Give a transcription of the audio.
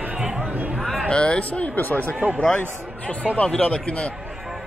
É isso aí, pessoal. Esse aqui é o Brás. Deixa eu só dar uma virada aqui, né?